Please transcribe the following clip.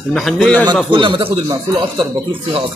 المحنيه المقفولة. كل ما تاخد المقفولة أكتر البطروخ فيها أكتر.